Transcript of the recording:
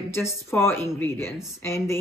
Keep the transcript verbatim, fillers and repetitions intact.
Just four ingredients, and the